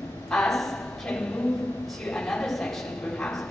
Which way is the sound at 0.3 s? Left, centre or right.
Centre.